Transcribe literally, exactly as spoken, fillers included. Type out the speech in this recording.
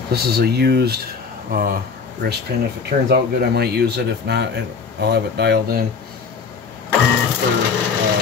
This is a used uh, wrist pin. If it turns out good, I might use it. If not, I'll have it dialed in for uh,